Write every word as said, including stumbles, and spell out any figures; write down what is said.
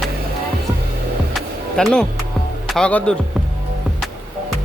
তান্নু, খাওয়া কতদূর?